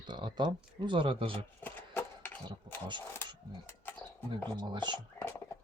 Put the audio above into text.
А там, ну, зараз покажу, щоб не думали, що.